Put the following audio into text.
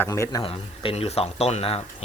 เม็ดนะผมเป็นอยู่2ต้นนะครับ